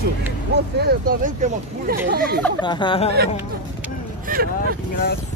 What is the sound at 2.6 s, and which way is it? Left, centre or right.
Speech, centre.